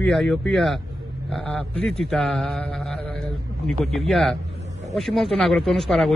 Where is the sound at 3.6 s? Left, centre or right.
Centre.